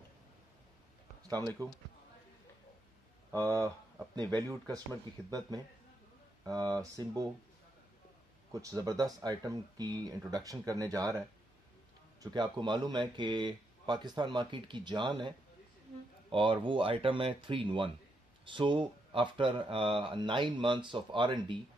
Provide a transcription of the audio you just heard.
अस्सलाम वालेकुम। अपने वैल्यूड कस्टमर की खिदमत में सिम्बो कुछ ज़बरदस्त आइटम की इंट्रोडक्शन करने जा रहा है, चूँकि आपको मालूम है कि पाकिस्तान मार्केट की जान है और वो आइटम है 3 in 1। So after 9 months of R&D।